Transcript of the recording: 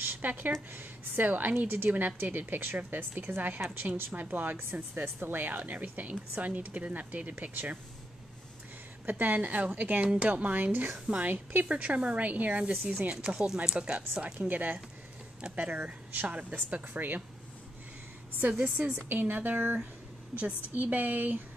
Back here. So I need to do an updated picture of this because I have changed my blog since this, the layout and everything. So I need to get an updated picture. But then, oh, again, don't mind my paper trimmer right here. I'm just using it to hold my book up so I can get a better shot of this book for you. So this is another just eBay.